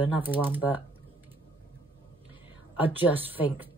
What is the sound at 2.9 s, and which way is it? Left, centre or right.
Speech, centre.